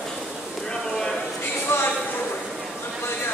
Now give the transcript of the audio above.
Each line forward. Left leg out.